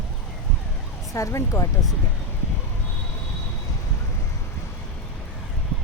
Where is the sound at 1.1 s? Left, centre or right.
Left.